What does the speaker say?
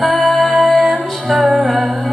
I am sure.